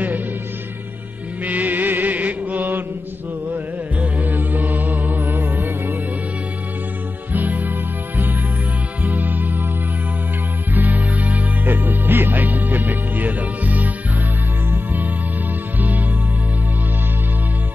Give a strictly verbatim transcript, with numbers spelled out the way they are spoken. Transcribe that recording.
Es mi consuelo. El día en que me quieras.